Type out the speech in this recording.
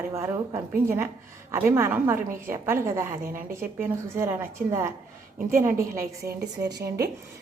వారు పంపించిన అభిమానం మరి మీకు చెప్పాలి కదా, అదేనండి చెప్పాను. చూసారా, నచ్చిందా? ఇంతేనండి. లైక్ చేయండి, షేర్ చేయండి.